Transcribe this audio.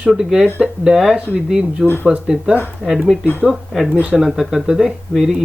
Should get dash within June 1st ಅಂತ admit ಇತ್ತು, admission ಅಂತಕ್ಕಂಥದ್ದೇ. Very.